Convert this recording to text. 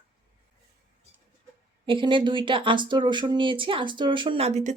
এখানে দুইটা আস্ত রসুন নিয়েছি। আস্ত রসুন না দিতে